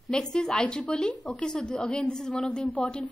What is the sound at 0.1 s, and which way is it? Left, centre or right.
A woman's voice, centre.